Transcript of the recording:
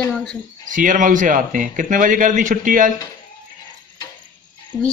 Shear Mau से आते हैं। कितने बजे कर दी छुट्टी आज?